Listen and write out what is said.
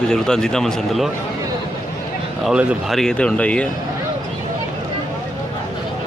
జరుగుతుంది చింతామణి సంతలో. ఆవులు అయితే భారీగా అయితే ఉన్నాయి.